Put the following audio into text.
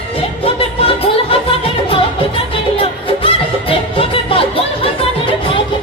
প্রেম হবে পাগল হাসানের ভাব জাগাইয়া, আরে প্রেম হবে পাগল হাসানের ভাব।